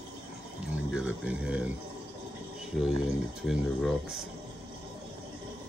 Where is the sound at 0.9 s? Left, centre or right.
Centre.